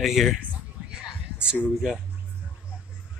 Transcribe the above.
Right here. Let's see what we got.